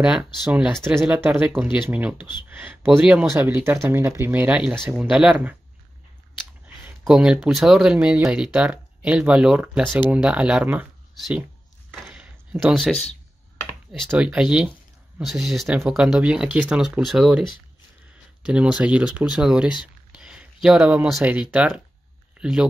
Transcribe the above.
Son las 3 de la tarde con 10 minutos. Podríamos habilitar también la primera y la segunda alarma. Con el pulsador del medio, a editar el valor, la segunda alarma, ¿sí? Entonces, estoy allí. No sé si se está enfocando bien. Aquí están los pulsadores. Tenemos allí los pulsadores. Y ahora vamos a editar lo